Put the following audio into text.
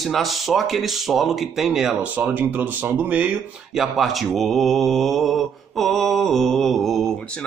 Ensinar só aquele solo que tem nela, o solo de introdução do meio e a parte o, o, o. Vou te ensinar.